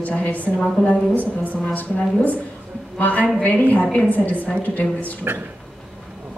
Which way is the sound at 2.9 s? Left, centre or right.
Left.